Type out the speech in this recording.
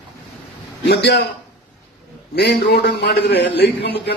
ಮಧ್ಯ main road ಅನ್ನು ಮಾಡಿದ್ರೆ ಲೈಟ್ ಕಂಬಕ್ಕೆ.